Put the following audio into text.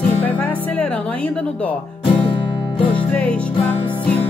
5. Aí vai acelerando ainda no dó. 1, 2, 3, 4, 5.